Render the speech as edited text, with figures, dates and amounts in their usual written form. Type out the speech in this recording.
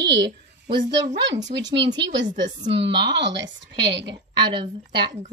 He was the runt, which means he was the smallest pig out of that